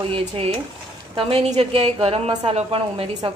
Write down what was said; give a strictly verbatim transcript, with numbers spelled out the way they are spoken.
હોઈએ છીએ. તમે એની જગ્યાએ ગરમ મસાલો પણ ઉમેરી શકો.